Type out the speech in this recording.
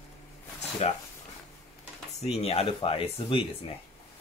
こちら、ついにアルファ SV ですね。